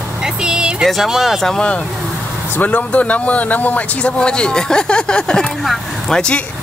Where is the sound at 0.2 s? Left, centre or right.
Centre.